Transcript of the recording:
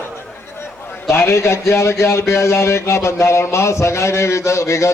તારીખ 11/11/2001ના બંધારણમાં સગાઈને વિગત.